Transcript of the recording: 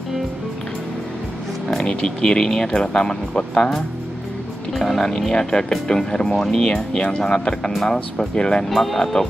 Nah, ini di kiri ini adalah taman kota. Di kanan ini ada gedung Harmoni ya, yang sangat terkenal sebagai landmark atau